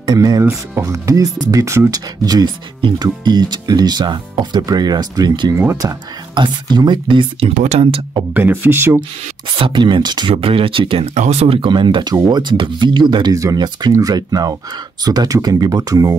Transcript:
ml of this beetroot juice into each liter of the broiler's drinking water. As you make this important or beneficial supplement to your broiler chicken, I also recommend that you watch the video that is on your screen right now so that you can be able to know.